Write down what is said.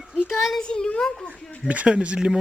Bir tanesi limon kokuyordu. Bir tanesi limon.